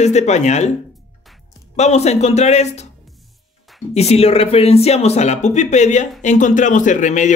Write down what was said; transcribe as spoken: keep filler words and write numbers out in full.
Este pañal, vamos a encontrar esto. Y si lo referenciamos a la Pupipedia, encontramos el remedio.